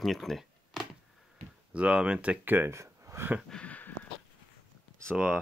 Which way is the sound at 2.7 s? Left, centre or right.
Right.